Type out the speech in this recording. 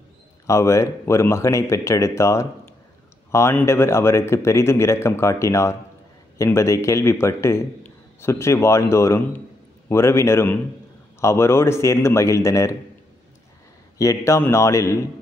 அவர் ஒரு மகனை பெற்றெடுத்தார். ஆண்டவர் அவருக்கு பெரிதும் இரக்கம் காட்டினார் என்பதை கேள்விப்பட்டு சுற்றி வாழ்ந்தோரும் உறவினரும் அவரோடு சேர்ந்து மகிழ்ந்தனர். 8ஆம் நாளில்.